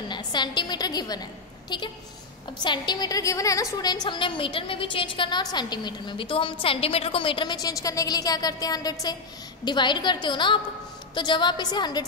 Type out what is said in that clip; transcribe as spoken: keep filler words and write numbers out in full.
है, centimetre given है, ठीक है। अब सेंटीमीटर गिवन है ना स्टूडेंट्स, हमने मीटर में भी चेंज करना और सेंटीमीटर में भी। तो हम सेंटीमीटर को मीटर में चेंज करने के लिए क्या करते हैं, हंड्रेड से डिवाइड करते हो ना आप। तो जब आप इसे हंड्रेड।